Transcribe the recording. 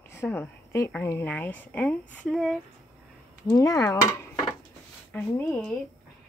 So they are nice and slick. Now I need